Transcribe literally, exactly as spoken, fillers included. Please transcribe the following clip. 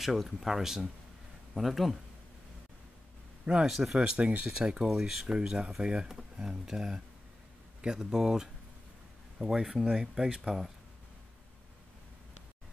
Show the comparison when I've done. Right, so the first thing is to take all these screws out of here and uh, get the board away from the base part.